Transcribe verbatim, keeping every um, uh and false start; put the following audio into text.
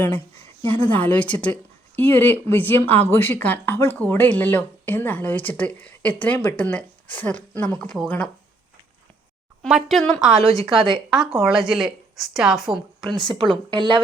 ഞാനത് ആലോചിച്ചിട്ട് ഈ ഒരു വിജയം ആഘോഷിക്കാൻ അവൾ കൂടെ ഇല്ലല്ലോ എന്ന് ആലോചിച്ചിട്ട് എത്രയും പെട്ടെന്ന് സർ നമുക്ക് പോകണം. മറ്റൊന്നും ആലോചിക്കാതെ ആ കോളേജിലെ സ്റ്റാഫും പ്രിൻസിപ്പളും എല്ലാവരും.